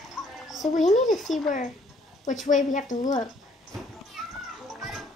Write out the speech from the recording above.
So we need to see which way we have to look.